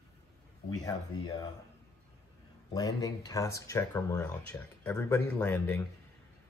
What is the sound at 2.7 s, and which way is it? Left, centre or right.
Speech, centre.